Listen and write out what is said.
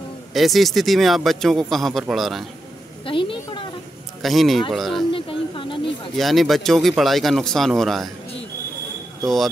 ऐसी स्थिति में आप बच्चों को कहाँ पर पढ़ा रहे हैं? कहीं नहीं पढ़ा रहा। कहीं नहीं पढ़ा रहे हैं, हमने कहीं खाना नहीं, यानी बच्चों की पढ़ाई का नुकसान हो रहा है। जी। तो।